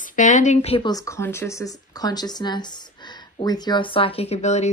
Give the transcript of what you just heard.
Expanding people's consciousness with your psychic abilities.